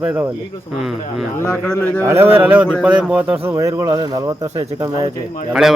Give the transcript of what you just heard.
ಇದಾವೆ ಅಲ್ಲಿ. ಎಲ್ಲ ಕಡೆನೂ ಇದಾವೆ. ಹಳೆ ವೈರ್, ಹಳೆ ಒಂದು 25-30 ವರ್ಷದ ವೈರ್ಗಳು, ಅದೇ 40 ವರ್ಷ ಹೆಚ್ಚು ಕಮ್ಮಿ ಐತಿ. ಹಳೆ.